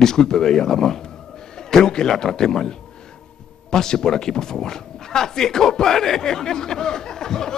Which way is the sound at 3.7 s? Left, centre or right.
Centre.